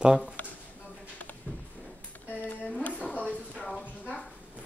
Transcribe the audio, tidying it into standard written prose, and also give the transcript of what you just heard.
Так. Добре. Ми слухали цю справу вже, так?